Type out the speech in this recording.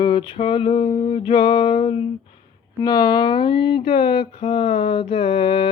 ছল জল নাই দেখা দেয়।